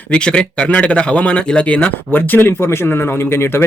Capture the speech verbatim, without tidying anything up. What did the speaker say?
ವೀಕ್ಷಕರೇ, ಕರ್ನಾಟಕದ ಹವಾಮಾನ ಇಲಾಖೆಯನ್ನ ಒರಿಜಿನಲ್ ಇನ್ಫಾರ್ಮೇಶನ್ ಅನ್ನು ನಾವು ನಿಮಗೆ ನೀಡ್ತೇವೆ.